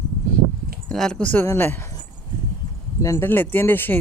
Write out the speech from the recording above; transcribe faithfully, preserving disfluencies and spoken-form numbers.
എല്ലാവർക്കും സുഖമല്ലേ? ലണ്ടനിലെത്തിയതിന്റെ ശേഷം.